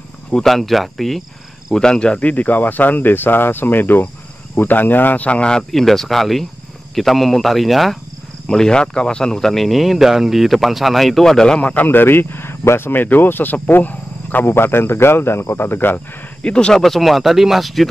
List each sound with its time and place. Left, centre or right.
0.3 s speech: centre
1.8 s speech: centre
5.6 s speech: centre
8.5 s speech: centre
11.7 s speech: left
14.5 s speech: left
16.4 s speech: centre
16.8 s speech: centre